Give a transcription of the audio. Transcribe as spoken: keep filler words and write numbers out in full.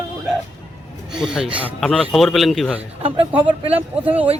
ওনার। কোথায় আ- আপনারা খবর পেলেন কিভাবে? আমরা খবর পেলাম প্রথমে ওই।